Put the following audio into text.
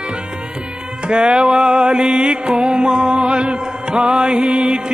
শেৱালি কোমল হাঁহিটি।